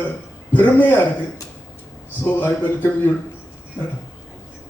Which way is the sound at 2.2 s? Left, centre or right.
Left.